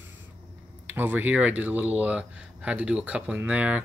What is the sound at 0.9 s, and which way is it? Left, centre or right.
Speech, right.